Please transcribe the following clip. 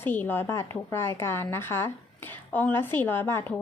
400 บาททุกรายการนะคะ องค์ละ 400 บาททุก